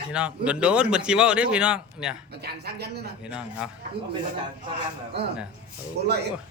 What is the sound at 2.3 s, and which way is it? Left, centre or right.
Speech, right.